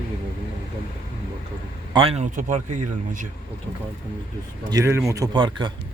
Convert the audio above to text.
Girelim, oradan bakalım. Aynen, otoparka girelim hacı. Otoparkımız düz. Girelim otoparka.